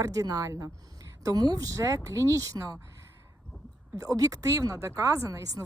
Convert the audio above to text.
Кардинально. Тому вже клінічно, об'єктивно доказано існування.